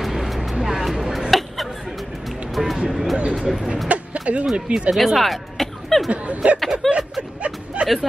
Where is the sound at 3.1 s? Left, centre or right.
Right.